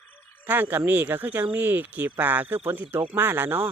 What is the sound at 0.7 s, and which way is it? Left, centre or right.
Speech, right.